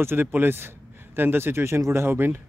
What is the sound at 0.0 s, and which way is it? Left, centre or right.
A man's voice, right.